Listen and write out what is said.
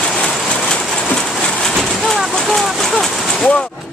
Go, Apple, go, Apple, go. Whoa.